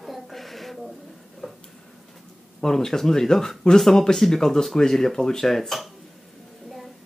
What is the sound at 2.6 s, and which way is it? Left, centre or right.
Speech, centre.